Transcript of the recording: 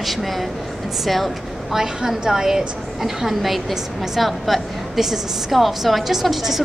Cashmere and silk. I hand dye it and handmade this myself, but this is a scarf, so I just wanted to sort